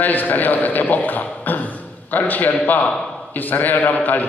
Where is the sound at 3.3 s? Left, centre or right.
Left.